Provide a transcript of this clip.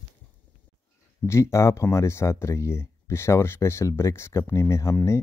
जी आप हमारे साथ रहिए। पेशावर special BRICS company में हमने।